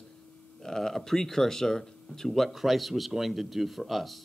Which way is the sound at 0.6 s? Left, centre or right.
Centre.